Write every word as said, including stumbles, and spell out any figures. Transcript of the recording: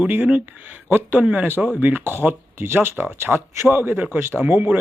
우리는 어떤 면에서 will court disaster, 자초하게 될 것이다. 몸으로.